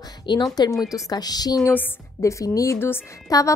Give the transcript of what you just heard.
e não ter muitos cachinhos definidos. Tava